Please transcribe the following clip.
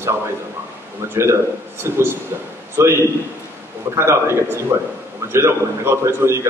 消费者吗？我们觉得是不行的。所以我们看到了一个机会，我们觉得我们能够推出一个。